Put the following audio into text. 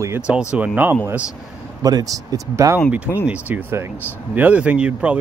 It's also anomalous, but it's bound between these two things. The other thing you'd probably